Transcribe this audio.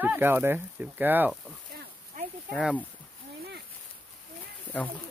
19 นะ 19 ห้าม เอา